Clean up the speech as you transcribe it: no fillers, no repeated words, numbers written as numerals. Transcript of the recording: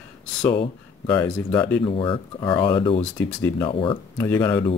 So guys, if that didn't work, or all of those tips did not work, what you're gonna do